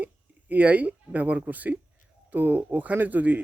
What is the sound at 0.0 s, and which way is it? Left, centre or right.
A man's voice, right.